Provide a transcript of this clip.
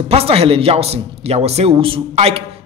Pastor Helen Yawson, Yawose Owusu, Ike.